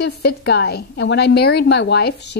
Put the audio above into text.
Fit guy, and when I married my wife, she